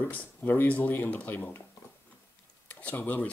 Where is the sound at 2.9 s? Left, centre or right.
Left.